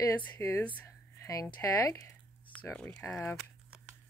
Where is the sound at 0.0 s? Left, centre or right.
Left.